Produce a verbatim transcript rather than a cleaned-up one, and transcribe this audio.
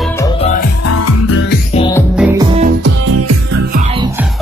Nobody understand me.